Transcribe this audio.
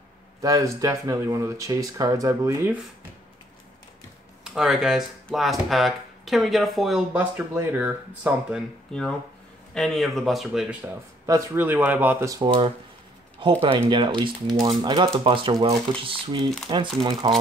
That is definitely one of the chase cards, I believe. Alright guys, last pack. Can we get a foil Buster Blader? Something, you know? Any of the Buster Blader stuff. That's really what I bought this for. Hoping I can get at least one. I got the Buster Whelp, which is sweet, and some uncommon.